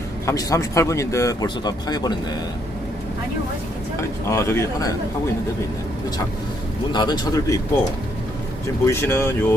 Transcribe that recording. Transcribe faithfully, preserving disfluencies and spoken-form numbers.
삼 시 삼십팔 분인데 벌써 다 파해버렸네. 아니요, 아직 괜찮아요. 아, 저기 하나 하고 있는 데도 있네. 자, 문 닫은 차들도 있고, 지금 보이시는 요.